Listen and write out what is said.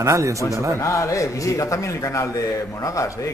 Canal y en su canal. Visitad también el canal de Monagas,